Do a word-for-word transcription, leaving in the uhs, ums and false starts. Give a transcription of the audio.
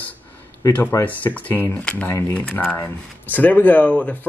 Retail price sixteen ninety-nine. So there we go. The